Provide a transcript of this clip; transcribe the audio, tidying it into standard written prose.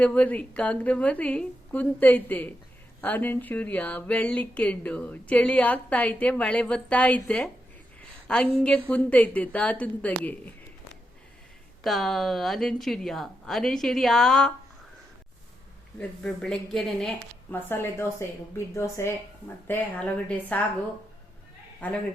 ಮರಿ ಕಾಗ್ರ ಮರಿ ಕುಂತೈತೆ. ಆನಂದ್ ಸೂರ್ಯ ಬೆಳ್ಳಿಕ್ಕೆಂಡು ಚಳಿ ಆಗ್ತಾ ಐತೆ, ಮಳೆ ಬರ್ತಾ ಐತೆ, ಹಂಗೆ ಕುಂತೈತೆ ತಾತನ್ ತಗೆ. ಆನಂದ್ ಸೂರ್ಯ, ಆನಂದ್ ಸೂರ್ಯ. ಇವತ್ತು ಬೆಳಗ್ಗೆನೇ ಮಸಾಲೆ ದೋಸೆ, ರುಬ್ಬಿದ ದೋಸೆ ಮತ್ತು ಆಲೂಗಡ್ಡೆ ಸಾಗು, ಆಲೂಗಡ್ಡೆ.